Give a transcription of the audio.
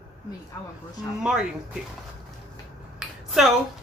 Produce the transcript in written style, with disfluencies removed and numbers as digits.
Me, I want grocery shopping. Morning pick. So.